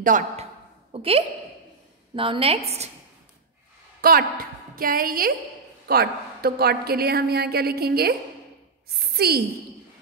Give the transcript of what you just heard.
Dot. Okay, now next cot. क्या है ये? कॉट। तो कॉट के लिए हम यहाँ क्या लिखेंगे? सी।